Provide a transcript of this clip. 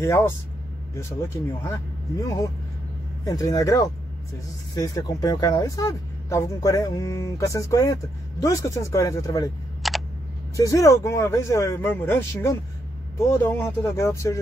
Realce. Deus falou que ia me honrar e me honrou. Entrei na Grau. Vocês que acompanham o canal aí sabem. Tava com um 440, dois 440 que eu trabalhei. Vocês viram alguma vez eu murmurando, xingando? Toda honra, toda glória pro Senhor.